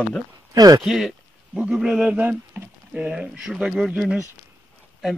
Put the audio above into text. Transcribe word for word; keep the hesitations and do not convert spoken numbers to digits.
Evet. Ki bu gübrelerden e, şurada gördüğünüz.